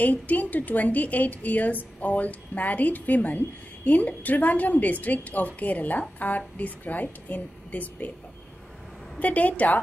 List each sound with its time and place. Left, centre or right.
0.0 s a woman's voice: left
9.2 s a woman's voice: left